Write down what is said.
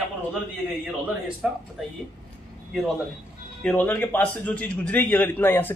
यहाँ पर रोलर दिए गए, ये रोलर है इसका, बताइए ये रोलर है। ये रोलर के पास से जो चीज गुजरेगी, अगर इतना यहाँ से।